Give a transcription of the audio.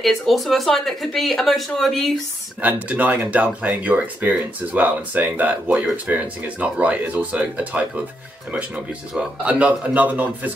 Is also a sign that could be emotional abuse. And denying and downplaying your experience as well, and saying that what you're experiencing is not right is also a type of emotional abuse as well. Another non-physical